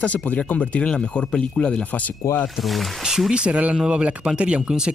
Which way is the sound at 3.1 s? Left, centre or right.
Centre.